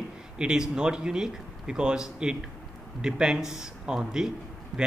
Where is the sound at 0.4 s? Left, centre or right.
Centre.